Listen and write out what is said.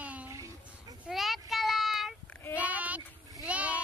Red color. Red, red.